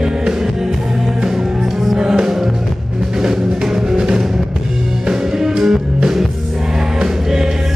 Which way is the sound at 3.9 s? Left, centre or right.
Right.